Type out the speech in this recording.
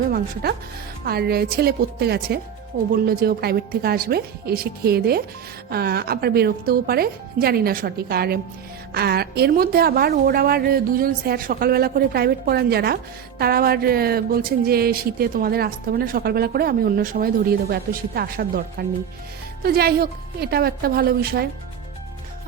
মাংসটা। আর ছেলে পড়তে গেছে, ও বললো যে ও প্রাইভেট থেকে আসবে, এসে খেয়ে দিয়ে আবার বেরোতেও পারে, জানি না সঠিক। আর আর এর মধ্যে আবার ওর আবার দুজন স্যার সকালবেলা করে প্রাইভেট পড়ান যারা, তারা আবার বলছেন যে শীতে তোমাদের আসতে হবে না, সকালবেলা করে আমি অন্য সময় ধরিয়ে দেবো, এত শীতে আসার দরকার নেই। তো যাই হোক, এটাও একটা ভালো বিষয়।